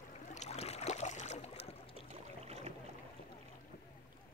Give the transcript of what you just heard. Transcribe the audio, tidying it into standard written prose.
(no speech)